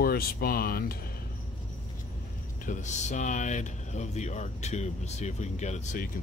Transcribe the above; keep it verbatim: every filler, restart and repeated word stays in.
Correspond to the side of the arc tube and see if we can get it so you can.